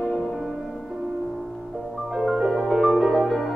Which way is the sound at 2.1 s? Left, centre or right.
Centre.